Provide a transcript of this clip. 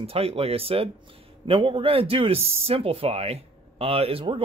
And tight, like I said. Now what we're going to do to simplify is we're